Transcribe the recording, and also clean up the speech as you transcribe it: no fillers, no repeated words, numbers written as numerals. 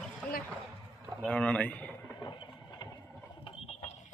না। ধারণা নাই।